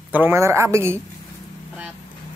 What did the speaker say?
3 meter up iki. Red.